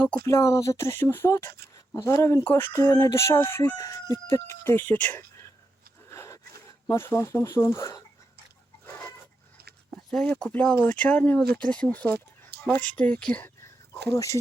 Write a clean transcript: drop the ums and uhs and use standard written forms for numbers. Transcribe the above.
Купляла за 3700, а зараз він коштує найдешевший від 5000. Смартфон Samsung. А це я купляла у Чернігові за 3700. Бачите, які хороші.